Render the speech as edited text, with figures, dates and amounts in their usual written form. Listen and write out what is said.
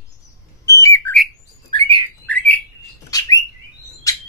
(no speech)